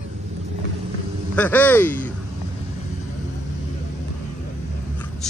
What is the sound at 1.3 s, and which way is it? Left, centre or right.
Speech, centre.